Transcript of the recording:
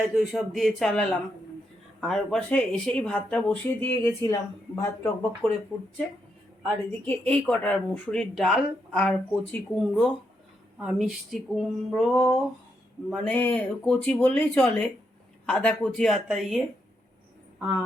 তো ওইসব দিয়ে চালালাম। আর পাশে এসেই ভাতটা বসিয়ে দিয়ে গেছিলাম, ভাত টকবক করে ফুটছে। আর এদিকে এই কটার মুসুরির ডাল আর কচি কুমড়ো আর মিষ্টি কুমড়ো, মানে কচি বললেই চলে, আধা কচি আধা ইয়ে।